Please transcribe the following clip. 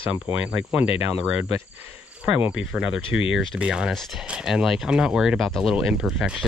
Some point, like one day down the road, but probably won't be for another 2 years, to be honest. And like, I'm not worried about the little imperfections.